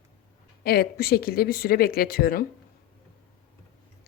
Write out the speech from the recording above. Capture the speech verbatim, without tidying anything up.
Evet, bu şekilde bir süre bekletiyorum.